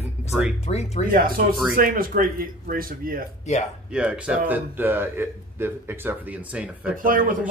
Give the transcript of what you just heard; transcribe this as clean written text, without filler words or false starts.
3. 3? 3? Yeah, so it's the same as Great Race of Yith. Yeah. Yeah, except that except for the insane effect. The player with the